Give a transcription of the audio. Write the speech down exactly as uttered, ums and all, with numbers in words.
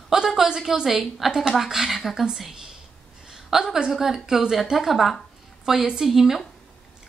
Outra coisa que eu usei até acabar, caraca, cansei. Outra coisa que eu, que eu usei até acabar foi esse rímel.